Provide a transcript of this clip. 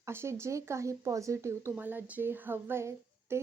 असे जे काही पॉझिटिव्ह तुम्हाला जे हवं आहे ते.